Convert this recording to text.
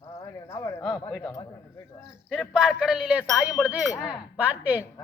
போயிட்டு வாங்க. திருப்பாற்கடலிலே சாயும் பொழுது பார்த்தேன்.